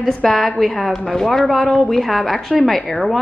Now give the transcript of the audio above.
In this bag, we have my water bottle. We have actually my Erewhon